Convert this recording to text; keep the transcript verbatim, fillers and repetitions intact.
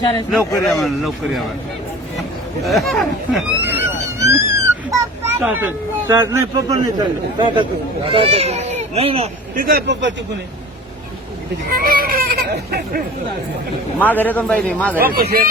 लवकर या म्हणा, लवकर या म्हणा. टाटा टाटा नाही, पप्पा नाही चालले. टाटा करू, टाटा करू. नाही ना, ठीक आहे, पप्पा तिकून आहे. माघारी येतो बाई, माघारी. वापस या.